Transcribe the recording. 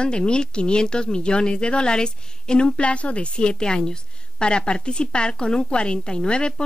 De 1.500 millones de dólares en un plazo de 7 años, para participar con un 49%